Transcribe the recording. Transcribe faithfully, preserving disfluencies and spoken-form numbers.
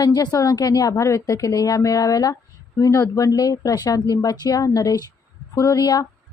संजय सोळंके यांनी आभार व्यक्त केले. या मेळाव्याला विनोद बंडले, प्रशांत लिंबाचिया, नरेश फुरोरिया.